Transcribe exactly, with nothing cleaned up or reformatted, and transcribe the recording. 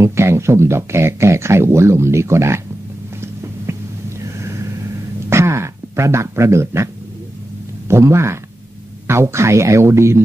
แกงส้มดอกแคแก้ไข้หัวลมนี้ก็ได้ ถ้าประดักประเดิดนะ ผมว่า เอาไข่ไอโอดีน